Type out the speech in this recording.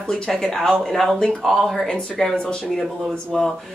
Definitely check it out, and I'll link all her Instagram and social media below as well.